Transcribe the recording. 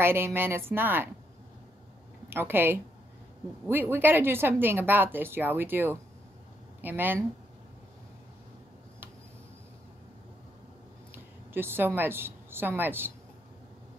Right, amen. It's not. Okay. We got to do something about this, y'all. We do. Amen. Just so much, so much.